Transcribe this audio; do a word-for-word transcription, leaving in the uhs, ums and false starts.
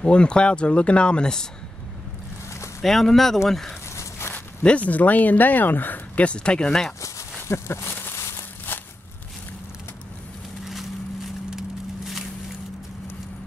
Boy, them clouds are looking ominous. Down another one. This is laying down. Guess it's taking a nap.